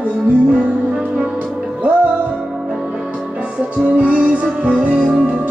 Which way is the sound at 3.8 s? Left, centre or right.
Right.